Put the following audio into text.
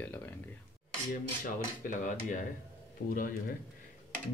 लगाएंगे। ये हमने चावल इस पर लगा दिया है पूरा जो है।